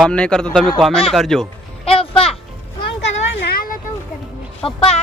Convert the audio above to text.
કામ નહીં કરતો, તમે કોમેન્ટ કરજો. એ પપ્પા, ફોન કરવા ના આલે તો હું કરીએ પપ્પા?